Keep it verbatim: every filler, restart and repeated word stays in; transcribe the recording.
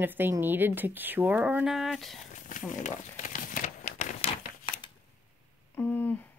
If they needed to cure or not. Let me look. Mm.